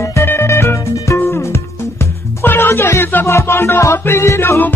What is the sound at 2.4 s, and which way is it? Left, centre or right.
Music, left.